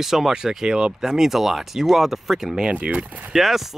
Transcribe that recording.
So much, Caleb. That means a lot. You are the freaking man, dude. Yes,